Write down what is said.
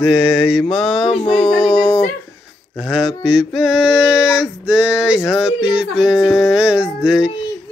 Day maman، happy birthday، happy birthday.